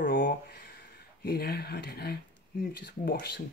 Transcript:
or, you know, I don't know, you just wash some